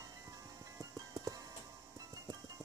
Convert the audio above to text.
(no speech)